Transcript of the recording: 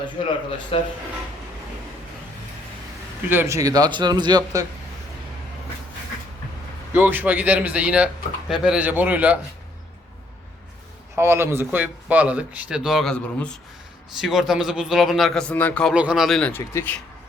Şöyle arkadaşlar. Güzel bir şekilde alçılarımızı yaptık. Yoğuşma giderimizi de yine PPRC boruyla havalımızı koyup bağladık. İşte doğalgaz borumuz. Sigortamızı buzdolabının arkasından kablo kanalıyla çektik.